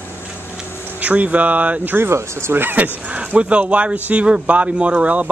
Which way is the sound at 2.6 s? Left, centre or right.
Right.